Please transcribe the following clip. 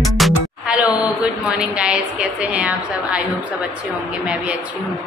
Hello good morning guys, कैसे हैं आप सब? I hope सब अच्छे होंगे, मैं भी अच्छी हूँ।